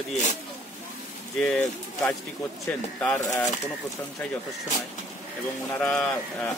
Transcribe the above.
দিয়ে যে কাজটি করছেন তার কোনো প্রশংসাই যথেষ্ট নয় এবং ওনারা।